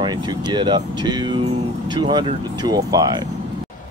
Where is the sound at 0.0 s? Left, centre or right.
Centre.